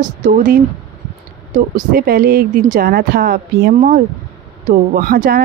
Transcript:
2 दिन, तो उससे पहले एक दिन जाना था PM mall, तो वहाँ जाना।